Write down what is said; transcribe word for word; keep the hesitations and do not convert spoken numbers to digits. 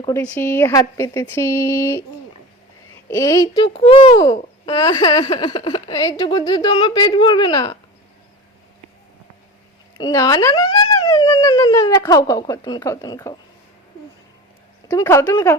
করেছি, হাত পেতেছি। এইটুকু এইটুকু দিয়ে তো আমার পেট ভরবে না। না না না না না না না না না না না, খাও খাও খাও, তুমি খাও, তুমি খাও, তুমি খাও, তুমি খাও।